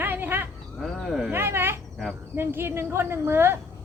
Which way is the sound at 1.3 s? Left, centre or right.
Right.